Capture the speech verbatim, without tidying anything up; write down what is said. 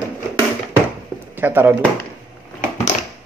Saya taruh dulu.